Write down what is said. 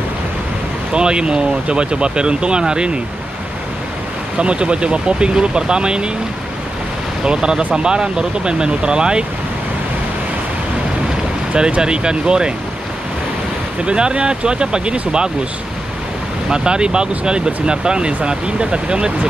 Tong lagi mau coba-coba peruntungan hari ini. Saya mau coba-coba popping dulu pertama ini. Kalau tarada sambaran, baru tong main-main ultralight. Cari-cari ikan goreng. Sebenarnya cuaca pagi ini su bagus. Matahari bagus sekali, bersinar terang dan sangat indah, tapi kamu lihat di